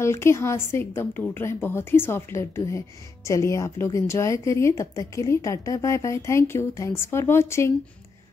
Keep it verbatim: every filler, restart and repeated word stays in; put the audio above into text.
हल्के हाथ से एकदम टूट रहे हैं, बहुत ही सॉफ्ट लड्डू है। चलिए आप लोग एंजॉय करिए, तब तक के लिए tata bye bye, thank you, thanks for watching.